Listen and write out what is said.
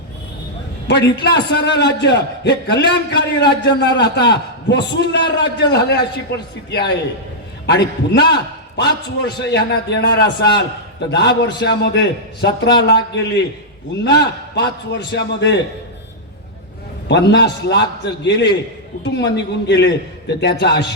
पण इथलं असणारं राज्य हे कल्याणकारी राज्य न राहता वसूलदार राज्य झाले अशी परिस्थिती आहे. आणि पुन्हा 5 वर्ष यांना देणार असाल तर 10 वर्षामध्ये 17 लाख गेली, पुन्हा 5 वर्षामध्ये 50 लाख जर गेले, कुटुंब निघून गेले, तर त्याचा.